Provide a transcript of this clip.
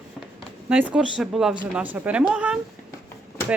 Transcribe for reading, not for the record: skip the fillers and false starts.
Найскорше була вже наша перемога.